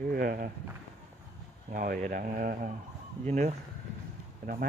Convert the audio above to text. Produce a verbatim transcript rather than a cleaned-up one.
Ngồi đang dưới nước cho nó mát.